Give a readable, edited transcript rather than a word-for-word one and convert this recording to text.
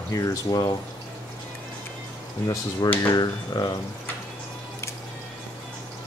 Here as well. And this is where your